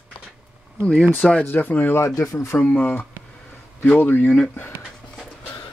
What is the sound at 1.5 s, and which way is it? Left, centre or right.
Speech, left.